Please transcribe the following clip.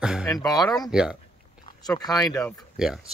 and bottom. Yeah. So kind of. Yeah.